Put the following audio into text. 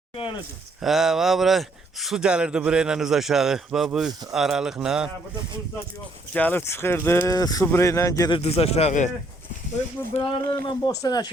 Hə, bax bura su gəlirdi burayla üz aşağı. Bax bu aralıqla. Hə, burada buzda yoxdur. Gəlib çıxırdı, su burayla gedirdi düz aşağı. Buralarda da mən bostan.